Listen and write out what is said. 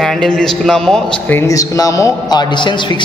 Handle తీసుకున్నామో, screen తీసుకున్నామో ఆ డిస్టెన్స్ ఫిక్స్.